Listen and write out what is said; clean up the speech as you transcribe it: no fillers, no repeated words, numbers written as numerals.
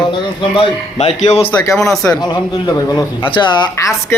ওয়ালাইকুম আসসালাম ভাই। ভাই কি অবস্থা, কেমন আছেন? আলহামদুলিল্লাহ ভাই, ভালো আছি। আচ্ছা, আজকে